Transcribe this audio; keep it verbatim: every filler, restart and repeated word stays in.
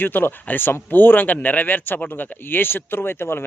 జీవితంలో అది సంపూర్ణంగా నెరవేర్చబడును గాక. ఏ శత్రువు అయితే వాళ్ళ.